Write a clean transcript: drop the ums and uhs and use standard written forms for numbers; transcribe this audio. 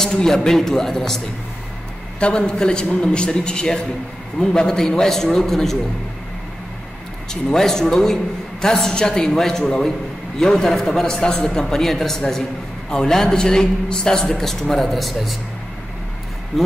To یا bill to address دی. طبعا کله چې موږ د مشتری چې شی اخلي، خو موږ به هغه ته invoice جوړو که نه جوړو؟ چې invoice جوړوئ، تاسو چاته invoice جوړوئ، یو طرف ته بره ستاسو د کمپنۍ ادرس راځي او لاندې چې دی ستاسو د customer ادرس راځي. نو.